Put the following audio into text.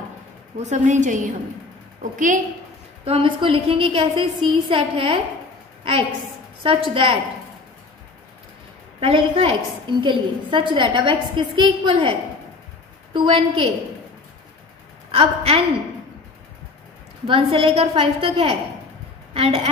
वो सब नहीं चाहिए हमें। ओके, तो हम इसको लिखेंगे कैसे? सी सेट है x such that, पहले लिखा x इनके लिए सच that, अब x किसके इक्वल है? 2n के। अब n 1 से लेकर 5 तक है एंड।